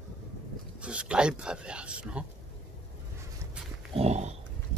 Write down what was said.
Das ist geil pervers, ne? Oh.